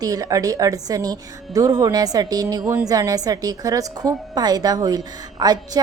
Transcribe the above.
अडीअडचणी दूर होण्यासाठी, निघून जाण्यासाठी खरंच खूप फायदा होईल. आजच्या.